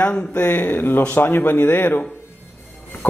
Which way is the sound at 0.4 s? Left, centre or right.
Left.